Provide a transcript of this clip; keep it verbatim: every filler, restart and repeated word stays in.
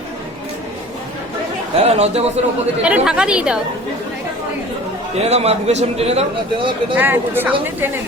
হ্যাঁ, লজ্জা বস্ত্রের উপরে। একটু ঢাকা দিয়ে দাও। টেনে দাও মা, মুখের সামনে টেনে দাও। হ্যাঁ, সামনে টেনে।